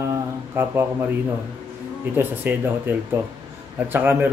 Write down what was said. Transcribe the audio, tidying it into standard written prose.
Kapwa ko marino. Ito sa Seda Hotel to. At saka meron